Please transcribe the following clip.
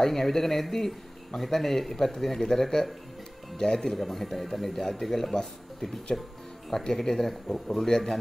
අයින් ඇවිදගෙන එද්දි මං හිතන්නේ මේ පැත්තේ තියෙන ගෙදරක ජයතිලක මං හිතන්නේ එතන ජයතිලක බස් තිබිච්ච කට්ටිය හිටිය එතන ඔරුලියක්.